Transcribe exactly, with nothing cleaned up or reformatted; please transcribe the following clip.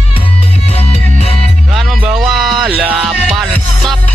Dan membawa delapan sub.